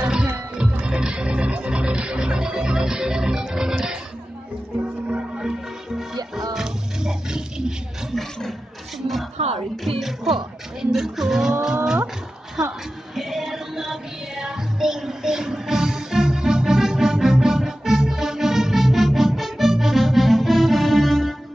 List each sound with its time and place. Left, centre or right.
0.0 s music: right
5.0 s music: right
5.4 s music: centre
8.1 s a sound: centre
9.8 s music: centre
10.9 s a sound: centre
11.6 s wild animals: centre
12.6 s music: centre